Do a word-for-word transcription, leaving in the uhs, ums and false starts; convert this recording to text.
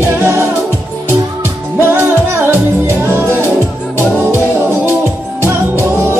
Maravilha.